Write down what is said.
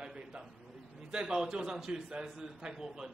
该被当，你再把我救上去，实在是太过分。